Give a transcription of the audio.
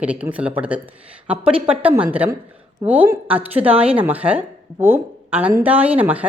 கிடைக்கும் சொல்லப்படுது. அப்படிப்பட்ட மந்திரம் ஓம் அச்சுதாய நமக, ஓம் அனந்தாய நமக,